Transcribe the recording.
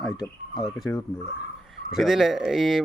Item അതൊക്കെ ചെയ്തിട്ടുണ്ട് ഇവിടെ. ഇതിൽ ഈ